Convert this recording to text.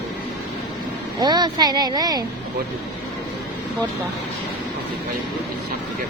เออ ใส่ได้เลย บด บดบ่ สิไปซักเก็บ